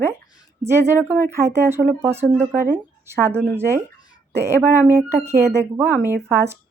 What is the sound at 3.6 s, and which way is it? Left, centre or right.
Speech, centre.